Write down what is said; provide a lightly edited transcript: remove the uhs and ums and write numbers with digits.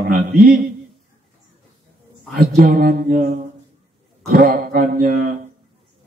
Nabi, ajarannya, gerakannya,